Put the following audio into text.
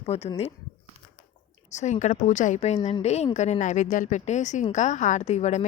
అయిపోతుంది. సో ఇక్కడ పూజ అయిపోయిందండి. ఇంకా నేను నైవేద్యాలు పెట్టేసి ఇంకా హారతి ఇవ్వడమే.